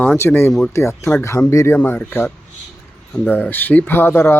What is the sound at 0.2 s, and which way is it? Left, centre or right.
Speech, left.